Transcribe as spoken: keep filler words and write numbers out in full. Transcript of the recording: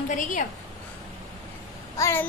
करेगी अब। और।